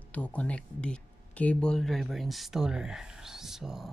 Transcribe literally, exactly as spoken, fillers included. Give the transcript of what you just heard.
To connect the cable driver installer. So.